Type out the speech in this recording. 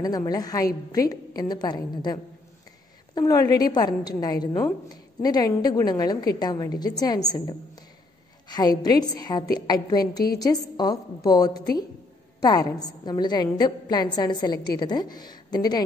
നമ്മൾ ഹൈബ്രിഡ് എന്ന് പറയുന്നത്. നമ്മൾ ഓൾറെഡി പറഞ്ഞിട്ടുണ്ടായിരുന്നു, ഇതിന് രണ്ട് ഗുണങ്ങളും കിട്ടാൻ വേണ്ടിയിട്ട് ചാൻസ് ഉണ്ട്. Hybrids have the advantages of both the parents. നമ്മൾ രണ്ട് പ്ലാന്റ്സ് ആണ് സെലക്ട് ചെയ്തത്, അതിന്റെ.